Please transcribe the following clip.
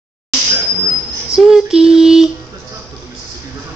Suki.